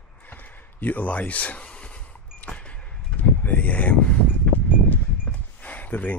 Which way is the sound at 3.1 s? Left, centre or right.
Left.